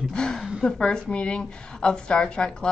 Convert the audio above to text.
The first meeting of Star Trek Club.